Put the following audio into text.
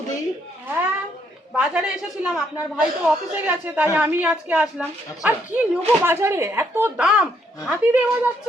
হ্যাঁ, বাজারে এসেছিলাম, আপনার ভাই তো অফিসে গেছে, তাই আমি আজকে আসলাম। আর কি নেবো বাজারে, এত দাম, হাতি দেওয়া যাচ্ছে।